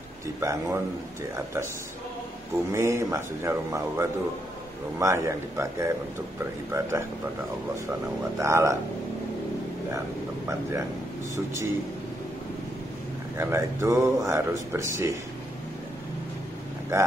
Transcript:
Dibangun di atas bumi, maksudnya rumah Allah itu rumah yang dipakai untuk beribadah kepada Allah Subhanahu wa Ta'ala dan tempat yang suci. Nah, karena itu harus bersih. Maka